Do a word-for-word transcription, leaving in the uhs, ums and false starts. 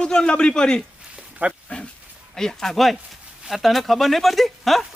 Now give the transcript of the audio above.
લબરી પડી. અહીંયા આ ભાઈ, આ તને ખબર નહીં પડતી? હા.